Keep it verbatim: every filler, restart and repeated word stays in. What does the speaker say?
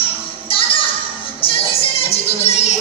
दादा, जल्दी से राजी को बुलाइए।